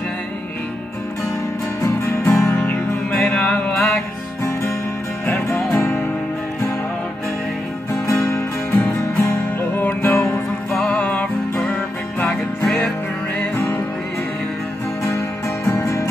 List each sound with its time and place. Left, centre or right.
1.8 s music: left; by 4.0 s centre
5.2 s music: left
7.9 s music: left
8.7 s music: left
10.8 s music: centre
12.6 s music: left
15.0 s music: left